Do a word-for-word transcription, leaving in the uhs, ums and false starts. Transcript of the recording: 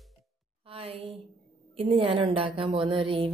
Hi, ഇന്ന് ഞാൻ ഉണ്ടാക്കാൻ പോകുന്ന ഒരു.